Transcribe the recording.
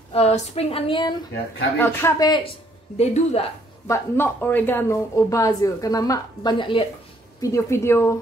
spring onion, Yeah, cabbage. Cabbage. They do that, but not oregano or basil. Karena mak banyak lihat video-video.